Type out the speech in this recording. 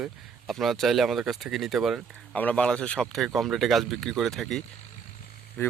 আপনারা চাইলে আমাদের কাছ থেকে নিতে পারেন। আমরা বাংলাদেশের সব থেকে কম রেটে গাছ বিক্রি করে থাকি।